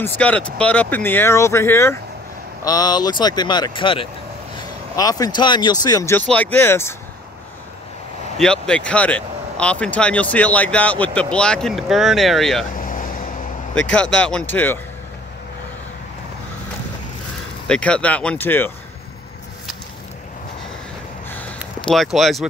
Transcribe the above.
It's got its butt up in the air over here. Looks like they might have cut it. Oftentimes you'll see them just like this. Yep, they cut it. Oftentimes you'll see it like that with the blackened burn area. They cut that one too. They cut that one too. Likewise with